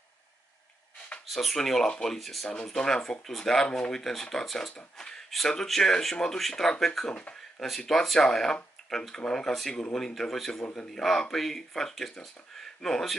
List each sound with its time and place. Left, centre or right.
1.3 s speech: centre
2.6 s speech: centre
10.6 s speech: left
10.9 s speech: centre